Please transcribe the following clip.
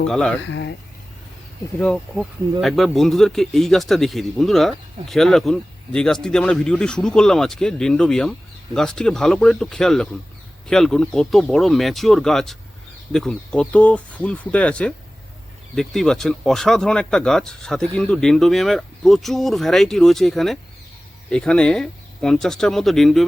Colour. হ্যাঁ, এগুলো খুব সুন্দর। একবার বন্ধুদেরকে এই গাছটা দেখিয়ে দিই। বন্ধুরা খেয়াল রাখুন, যে গাছটিতে আমরা ভিডিওটি শুরু করলাম আজকে, ডেন্ড্রোবিয়াম গাছটিকে ভালো করে একটু খেয়াল রাখুন। খেয়াল করুন কত বড় ম্যাচিওর গাছ, দেখুন কত ফুল ফুটে আছে, দেখতেই পাচ্ছেন অসাধারণ একটা গাছ। সাথে কিন্তু ডেন্ড্রোবিয়ামের প্রচুর ভ্যারাইটি রয়েছে এখানে। এখানে 50টার মতো ডেন্ড্রোবিয়াম।